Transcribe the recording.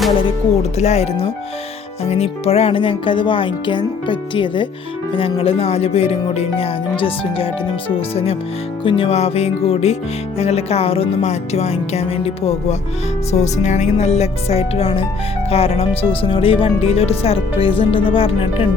വളരെ കൂടുതലായിരുന്നു. അങ്ങനെ ഇപ്പോഴാണ് ഞങ്ങൾക്കത് വാങ്ങിക്കാൻ പറ്റിയത്. അപ്പോൾ ഞങ്ങൾ 4 പേരും കൂടിയും, ഞാനും ജസ്വിൻ ചേട്ടനും സൂസനും കുഞ്ഞുവാവയും കൂടി ഞങ്ങളുടെ കാറൊന്ന് മാറ്റി വാങ്ങിക്കാൻ വേണ്ടി പോകുക. സൂസനാണെങ്കിൽ നല്ല എക്സൈറ്റഡ് ആണ്. കാരണം സൂസനോട് ഈ വണ്ടിയിലൊരു സർപ്രൈസ് ഉണ്ടെന്ന് പറഞ്ഞിട്ടുണ്ട്.